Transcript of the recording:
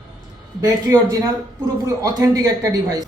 Battery original, পুরোপুরি authentic একটা device.